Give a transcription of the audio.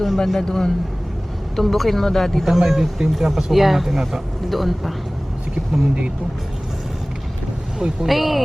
Doon, banda doon. Tumbukin mo, Daddy, doon. Tama, dito yung pinapasukan natin ata. Doon pa. Sikip naman dito. Uy, kuya. Ay!